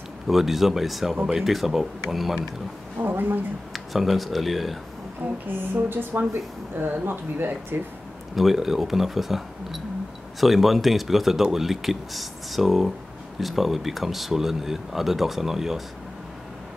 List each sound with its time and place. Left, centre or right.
0.3 s speech: centre
3.0 s speech: right
3.7 s speech: centre
5.5 s speech: right
8.4 s speech: centre